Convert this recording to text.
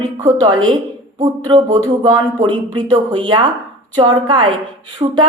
বৃক্ষতলে পুত্রবধূগণ পরিবৃত হইয়া চরকায় সুতা।